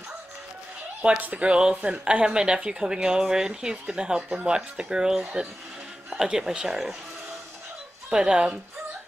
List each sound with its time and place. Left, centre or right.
1.0 s speech: right; by 7.0 s centre
8.1 s speech: centre